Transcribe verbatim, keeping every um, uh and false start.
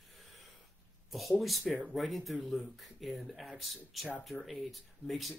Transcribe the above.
The Holy Spirit, writing through Luke in Acts chapter eight, makes it